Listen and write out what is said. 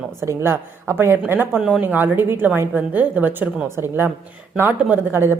சரிங்களா? அப்போ என்ன பண்ணணும், நீங்கள் ஆல்ரெடி வீட்டில் வாங்கிட்டு வந்து இதை வச்சுருக்கணும். சரிங்களா? நாட்டு மருந்து கடையில்.